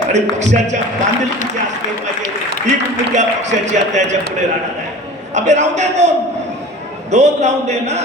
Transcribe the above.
आणि पक्षाच्या बांधिलकीचे असले पाहिजे. ही भूमिका पक्षाची आता याच्या पुढे राहणार आहे. आपले राहून द्या, दोन दोन राहून दे ना.